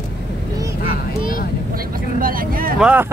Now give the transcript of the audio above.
Wah.